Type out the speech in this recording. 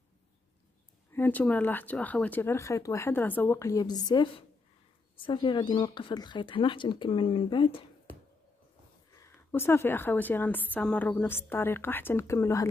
هانتوما لاحظتوا اخواتي غير خيط واحد راه زوق ليا بزاف. صافي غادي نوقف هذا الخيط هنا حتى نكمل من بعد. وصافي اخواتي غنستمروا بنفس الطريقة حتى نكملوا هاد.